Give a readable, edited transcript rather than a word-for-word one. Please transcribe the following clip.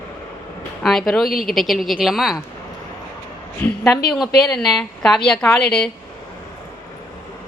இப்போ ரோகில் கிட்ட கேள்வி கேட்கலாமா? தம்பி, உங்கள் பேர் என்ன? காவியா, காலெடு.